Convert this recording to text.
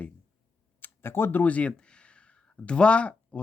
Так от, друзі, два.